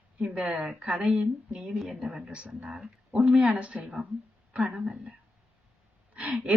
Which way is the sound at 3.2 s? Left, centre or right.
Right.